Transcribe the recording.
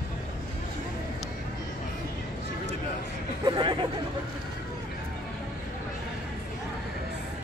She really does. Dragon.